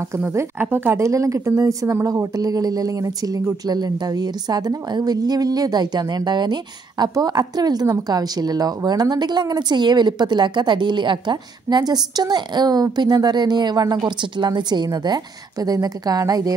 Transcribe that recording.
ആക്കുന്നത്. അപ്പോൾ കടയിലെല്ലാം കിട്ടുന്നതെന്ന് വെച്ചാൽ നമ്മളെ ഹോട്ടലുകളിലെല്ലാം ഇങ്ങനെ ചില്ലും കൂട്ടിലെല്ലാം ഉണ്ടാവും ഈ ഒരു സാധനം. അത് വലിയ വലിയ ഇതായിട്ടാണ് ഉണ്ടാകാൻ. അപ്പോൾ അത്ര വലുത് നമുക്ക് ആവശ്യമില്ലല്ലോ. വേണമെന്നുണ്ടെങ്കിൽ അങ്ങനെ ചെയ്യേ, വലുപ്പത്തിലാക്കുക, തടിയിൽ ആക്കുക. ഞാൻ ജസ്റ്റ് ഒന്ന് പിന്നെന്താ പറയുക, ഇനി വണ്ണം കുറച്ചിട്ടില്ലാന്ന് ചെയ്യുന്നത്. അപ്പോൾ ഇതിന്നൊക്കെ കാണാം ഇതേ.